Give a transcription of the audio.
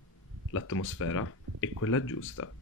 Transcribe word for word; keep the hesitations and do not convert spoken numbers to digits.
L'atmosfera è quella giusta.